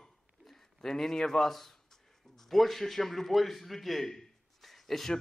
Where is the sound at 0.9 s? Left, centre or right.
Centre.